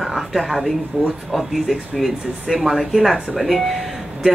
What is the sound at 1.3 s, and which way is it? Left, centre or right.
Speech, centre.